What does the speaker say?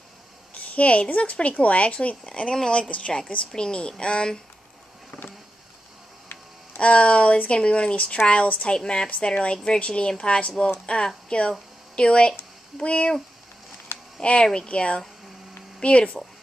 Okay, this looks pretty cool. I think I'm gonna like this track. This is pretty neat. Oh, it's gonna be one of these trials type maps that are like virtually impossible. Go. Do it. Woo. There we go. Beautiful.